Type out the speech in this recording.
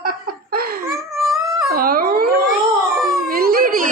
ഇല്ലടി.